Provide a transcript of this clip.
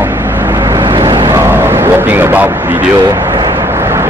Walking about video.